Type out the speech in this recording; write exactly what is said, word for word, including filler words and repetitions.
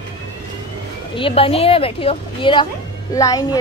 ये बनी है, बैठी हो, ये रहा लाइन ये।